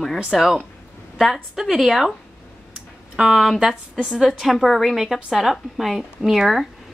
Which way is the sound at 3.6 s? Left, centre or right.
Centre.